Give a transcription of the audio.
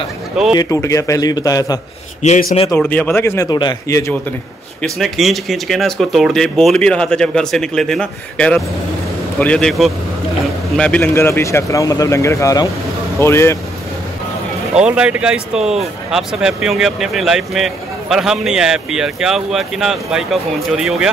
तो ये टूट गया, पहले भी बताया था, ये इसने तोड़ दिया। पता किसने तोड़ा है? ये जोत ने। इसने खींच खींच के ना इसको तोड़ दिया। बोल भी रहा था जब घर से निकले थे ना, कह रहा। और ये देखो, मैं भी लंगर अभी छक रहा हूँ, मतलब लंगर खा रहा हूँ। और ये all right guys, तो आप सब हैप्पी होंगे अपनी अपनी लाइफ में, पर हम नहीं आए हैप्पी यार। क्या हुआ कि ना भाई का फ़ोन चोरी हो गया।